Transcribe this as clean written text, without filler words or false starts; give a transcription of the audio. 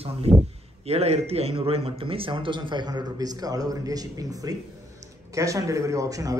Only 7500 ரூபாய் மட்டுமே. 7500 ருபீஸ்க்கு all over India shipping free, cash on delivery option.